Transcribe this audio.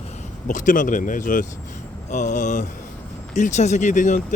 뭐 그때만 그랬나요? 1차 세계대전 때.